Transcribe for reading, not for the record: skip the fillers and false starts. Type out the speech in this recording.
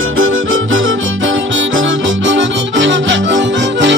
(no speech)